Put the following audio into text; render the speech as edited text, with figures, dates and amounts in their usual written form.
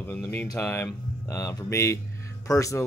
In the meantime, for me personally,